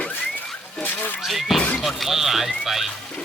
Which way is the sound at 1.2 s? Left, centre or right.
Centre.